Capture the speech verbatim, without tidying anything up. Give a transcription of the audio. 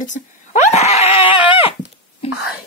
Ai.